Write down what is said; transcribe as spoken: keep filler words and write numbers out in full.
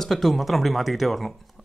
Perspective மாத்திரம் அப்படி மாற்றிக்கிட்டே வரணும்.